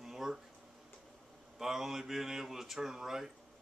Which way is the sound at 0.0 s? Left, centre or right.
Centre.